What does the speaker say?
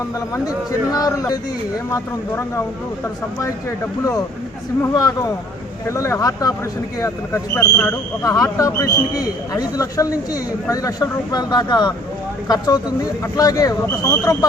వందల మంది చిన్నారులు అనేది ఏమాత్రం దూరంగా ఉంటూ తను సంపాదించే డబ్బులో సింహభాగం పిల్లల హార్ట్ ఆపరేషన్కి అతను ఖర్చు పెడుతున్నాడు. ఒక హార్ట్ ఆపరేషన్కి 5 లక్షల నుంచి 10 లక్షల రూపాయల దాకా ఖర్చు అవుతుంది. అట్లాగే ఒక సంవత్సరం.